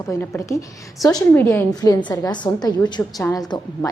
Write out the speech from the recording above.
పోయినప్పటికీ social media ఇన్ఫ్లుయెన్సర్గా సొంత YouTube ఛానల్తో.